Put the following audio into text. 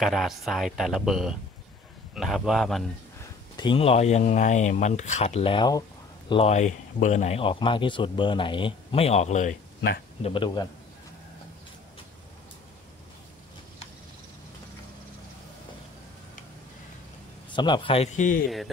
กระดาษทรายแต่ละเบอร์ นะครับว่ามัน ทิ้งรอยยังไงมันขัดแล้วรอยเบอร์ไหนออกมากที่สุดเบอร์ไหนไม่ออกเลยนะเดี๋ยวมาดูกัน สำหรับใครที่